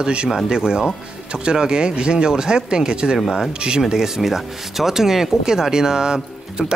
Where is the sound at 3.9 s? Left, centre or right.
Centre.